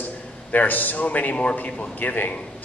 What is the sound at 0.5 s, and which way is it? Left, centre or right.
Speech, left.